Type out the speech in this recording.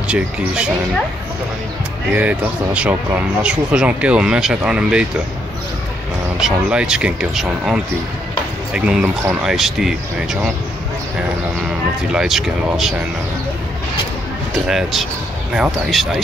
Chickies en je weet toch, dat was ook, was vroeger zo'n kill, mensen uit Arnhem weten. Zo'n light skin kill, zo'n anti. Ik noemde hem gewoon Ice-T, weet je wel. En omdat hij light skin was en dreads. Nee, hij had Ice.